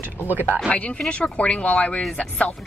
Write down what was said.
Look at that. I didn't finish recording while I was self